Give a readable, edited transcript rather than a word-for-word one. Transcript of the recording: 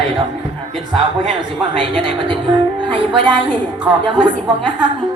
เนาะ เป็นสาวผู้แห้งสิมาให้จังได๋มาติดนี่ ให้บ่ได้ ขอบคุณ เดี๋ยวมันสิบ่งาม